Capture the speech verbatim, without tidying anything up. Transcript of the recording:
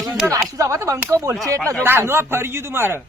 રાશુ તો હવે તો બંકો બોલશે એટલે જો. તારનું આ ફરી ગયું તું મારે.